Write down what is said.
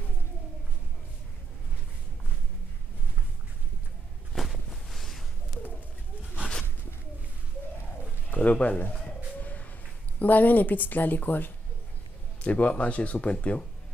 Kote w pral la? M pral mennen pitit la lekòl. Epi w ap mache sou pwent pye w?